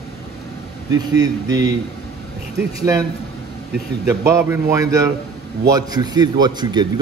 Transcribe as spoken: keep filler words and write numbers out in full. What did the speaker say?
This is the stitch length. This is the bobbin winder. What you see is what you get. You